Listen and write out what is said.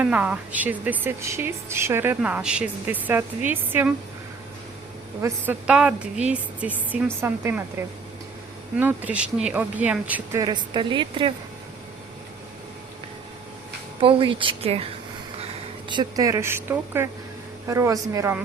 Ширина 66, ширина 68, висота 207 см. Внутрішній об'єм 400 літрів. Полички 4 штуки розміром.